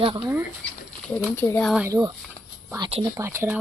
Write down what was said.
આવે, ચેડે ને ચેડે આવે. જો, પાછળ ને પાછળ.